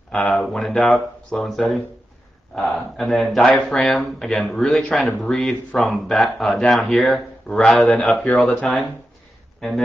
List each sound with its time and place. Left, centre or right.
0.1 s speech: centre
4.6 s speech: centre
8.4 s speech: centre
9.6 s speech: centre